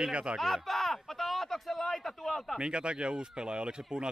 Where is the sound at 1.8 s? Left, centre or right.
Centre.